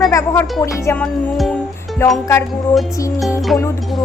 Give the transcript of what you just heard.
ব্যবহার করি, যেমন নুন, লঙ্কার গুঁড়ো, চিনি, হলুদ গুঁড়ো।